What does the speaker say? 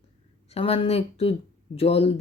সামান্য একটু জল।